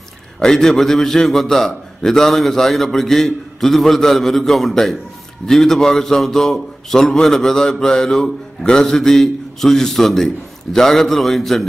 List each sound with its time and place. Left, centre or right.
0.4 s a man's voice: centre